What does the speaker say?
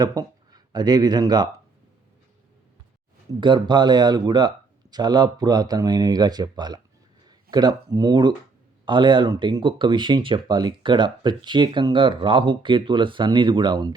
మండపం, అదేవిధంగా గర్భాలయాలు కూడా చాలా పురాతనమైనవిగా చెప్పాలి. ఇక్కడ 3 ఆలయాలు ఉంటాయి. ఇంకొక విషయం చెప్పాలి, ఇక్కడ ప్రత్యేకంగా రాహుకేతువుల సన్నిధి కూడా ఉంది.